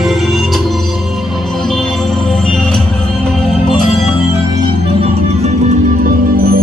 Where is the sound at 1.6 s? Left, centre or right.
Centre.